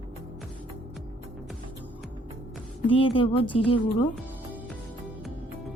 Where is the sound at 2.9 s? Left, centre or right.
Centre.